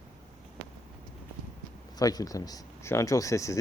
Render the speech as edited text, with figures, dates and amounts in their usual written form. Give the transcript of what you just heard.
Fakültemiz. Şu an çok sessiz.